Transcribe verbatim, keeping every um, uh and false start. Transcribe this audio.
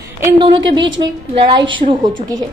इन दोनों के बीच में लड़ाई शुरू हो चुकी है।